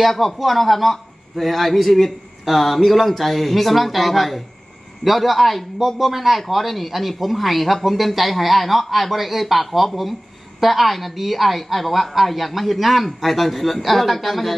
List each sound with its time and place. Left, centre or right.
0.0 s a man's voice: centre